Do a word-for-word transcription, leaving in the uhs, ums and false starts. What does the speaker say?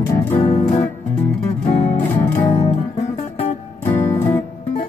(no speech)